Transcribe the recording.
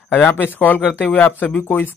अब यहाँ पे स्क्रॉल करते हुए आप सभी को इस